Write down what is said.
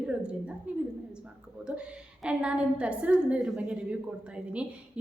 ಇರೋದ್ರಿಂದ ನೀವು ಇದನ್ನು ಯೂಸ್ ಮಾಡ್ಕೋಬೋದು. ಆ್ಯಂಡ್ ನಾನು ಇದನ್ನು ತರಿಸಿರೋದ್ರಿಂದ ಇದ್ರ ಬಗ್ಗೆ ರಿವ್ಯೂ ಕೊಡ್ತಾ ಇದ್ದೀನಿ.